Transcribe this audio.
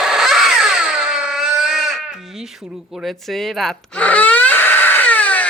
কি শুরু করেছে রাত করে।